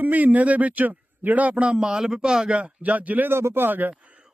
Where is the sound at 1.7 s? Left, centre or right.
Centre.